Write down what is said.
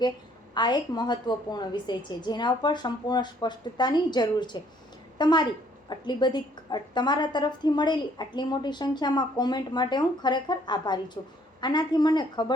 કે આ એક મહત્વપૂર્ણ વિષય છે જેના ઉપર સંપૂર્ણ સ્પષ્ટતાની જરૂર છે. તમારી આટલી બધી, તમારા તરફથી મળેલી આટલી મોટી સંખ્યામાં કોમેન્ટ માટે હું ખરેખર આભારી છું. આનાથી મને ખબર.